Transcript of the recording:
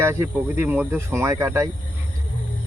আসি, প্রকৃতির মধ্যে সময় কাটাই।